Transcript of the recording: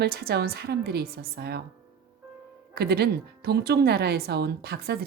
찾아온 사람들이 있었어요. 그들은 동쪽 나라에서 온 박사들.